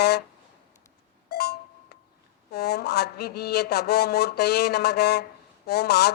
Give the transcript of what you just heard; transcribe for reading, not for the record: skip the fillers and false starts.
ஓம் அத்விதீய தபோமூர்த்தயே நமக. ஓம்.